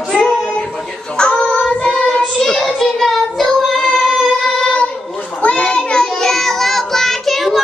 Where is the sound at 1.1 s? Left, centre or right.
Left.